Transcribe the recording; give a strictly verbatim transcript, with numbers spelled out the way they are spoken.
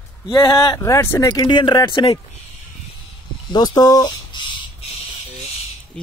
ये है rat snake, Indian rat snake दोस्तों।